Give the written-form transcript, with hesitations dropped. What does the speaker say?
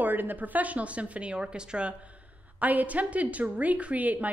In the professional symphony orchestra, I attempted to recreate my